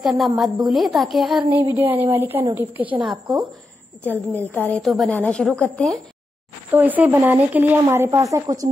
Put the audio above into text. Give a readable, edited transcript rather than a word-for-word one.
करना मत भूलें ताकि हर नई वीडियो आने वाली का नोटिफिकेशन आपको जल्द मिलता रहे। तो बनाना शुरू करते हैं। तो इसे बनाने के लिए हमारे पास है कुछ।